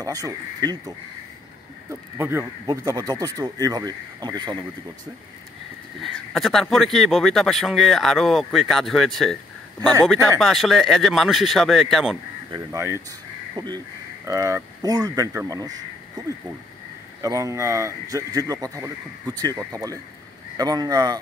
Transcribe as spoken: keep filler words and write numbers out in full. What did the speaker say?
আসো, ফিল্ম তো। তো ববিতা আপা যথেষ্ট এইভাবে আমাকে সহানুভূতি করছে। আচ্ছা, তারপরে কি ববিতা আপার সঙ্গে আরো কই কাজ হয়েছে? বা ববিতা আপা আসলে এজ এ মানুষ হিসাবে কেমন? ভেরি নাইস, খুবই কুল বেন্টার মানুষ, খুবই কুল, এবং যেগুলো কথা বলে খুব গুছিয়ে কথা বলে, এবং।